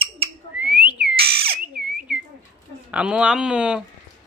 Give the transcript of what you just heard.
আম্মু আম্মু।